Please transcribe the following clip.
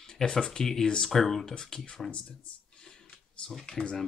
F of k is square root of k, for instance. So example.